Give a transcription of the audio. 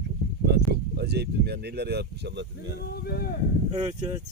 Ben çok acayip dedim ya, neler yaratmış Allah dedim yani. Evet.